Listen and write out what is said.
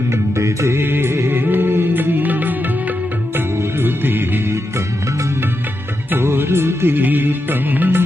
ദേവി. ഒരു ദീപം, ഒരു ദീപം.